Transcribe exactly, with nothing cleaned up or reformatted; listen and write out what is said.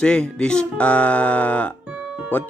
See, this uh what.